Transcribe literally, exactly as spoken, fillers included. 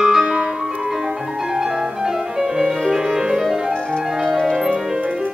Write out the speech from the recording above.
(no speech)